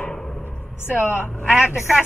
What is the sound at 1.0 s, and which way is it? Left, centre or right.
A man's voice, right.